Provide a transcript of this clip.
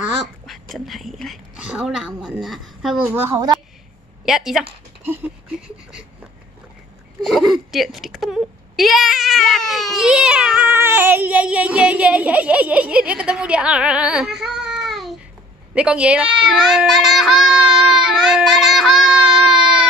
哇，真係咧！好難揾啊！佢會唔會好多？一、二、三。Oh, dia ketemu. Yeah! Yeah! Yeah, dia ketemu dia. 你講嘢啦。